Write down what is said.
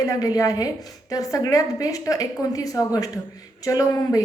लागलेली आहे. तर सगळ्यात बेस्ट 29 ऑगस्ट, चलो मुंबई.